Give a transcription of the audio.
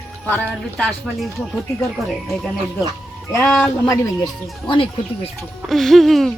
পাড়ার ভিতরে আশপালি খুব ক্ষতিকর করে এখানে একদম মাটি ভেঙে গেছে, অনেক ক্ষতি করছে।